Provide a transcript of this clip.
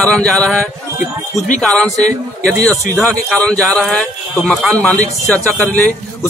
कारण जा रहा है कि कुछ भी कारण से यदि असुविधा के कारण जा रहा है तो मकान मालिक से चर्चा कर ले।